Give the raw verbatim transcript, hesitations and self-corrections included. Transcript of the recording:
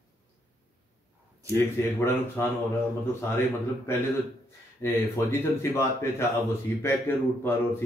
एक से एक बड़ा नुकसान हो रहा है। और मतलब सारे मतलब पहले तो फौजी तनसीबात पे था, अब वो सी पैक के रूट पर और।